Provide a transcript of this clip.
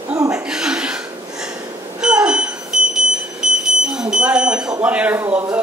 Oh my God. Oh, I'm glad I only put one interval of those.